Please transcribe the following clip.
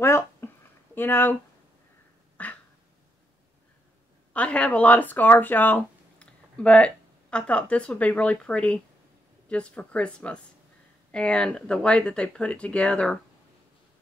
Well, you know, I have a lot of scarves, y'all, but I thought this would be really pretty just for Christmas. And the way that they put it together,